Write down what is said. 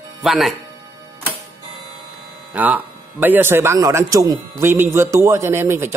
Vặn này. Đó, bây giờ sợi băng nó đang trùng vì mình vừa tua cho nên mình phải cho.